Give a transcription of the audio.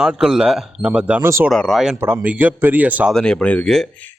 நாட்களில் நம்ம தனுஷோட ராயன் படம் மிகப்பெரிய சாதனையை பண்ணியிருக்கு.